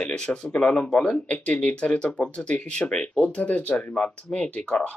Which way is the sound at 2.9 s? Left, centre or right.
Centre.